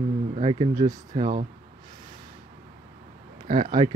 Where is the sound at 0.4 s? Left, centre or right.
Right.